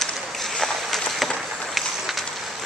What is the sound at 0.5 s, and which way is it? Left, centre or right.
Run, centre.